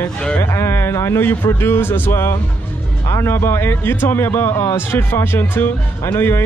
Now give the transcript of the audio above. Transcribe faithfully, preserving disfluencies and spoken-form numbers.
And I know you produce as well. I don't know about, you told me about uh, street fashion too. I know you're.